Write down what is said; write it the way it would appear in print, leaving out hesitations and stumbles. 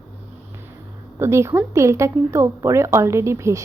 তো দেখুন, তেলটা কিন্তু ওপরে অলরেডি ভেসে।